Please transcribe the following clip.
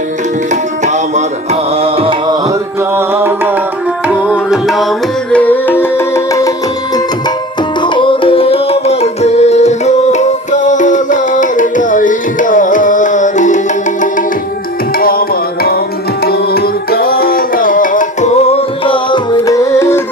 আমার আর কালা করলাম রে, ওরে আমার দেহ কালার লাইগা রে, আমার অন্তর কালা করলাম রে।